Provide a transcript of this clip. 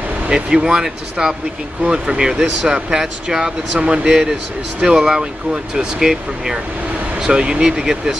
If you want it to stop leaking coolant from here, this patch job that someone did is still allowing coolant to escape from here. So you need to get this